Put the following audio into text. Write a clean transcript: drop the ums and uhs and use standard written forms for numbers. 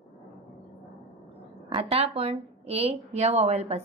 आता आपण ए या वॉवेलपासून.